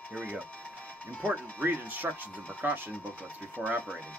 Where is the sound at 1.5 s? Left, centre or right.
Right.